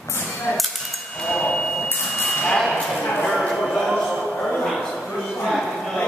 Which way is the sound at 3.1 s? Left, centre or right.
Left.